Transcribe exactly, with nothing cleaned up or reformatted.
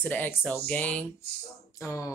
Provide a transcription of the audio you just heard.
To the X O gang. Um.